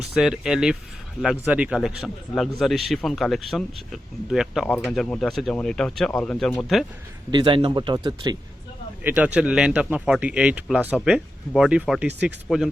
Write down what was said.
এর Elif luxury collection, luxury chiffon collection দু একটা অর্গানজার মধ্যে আছে। যেমন এটা হচ্ছে অর্গানজার মধ্যে, ডিজাইন নম্বরটা হচ্ছে 3। এটা হচ্ছে লেন্থ আপনার 48+ হবে, বডি 46 পর্যন্ত।